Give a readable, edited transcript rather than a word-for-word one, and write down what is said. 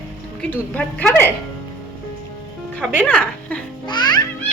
কি দুধ ভাত খাবে? খাবে না?